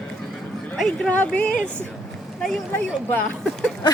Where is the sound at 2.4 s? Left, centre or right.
Centre.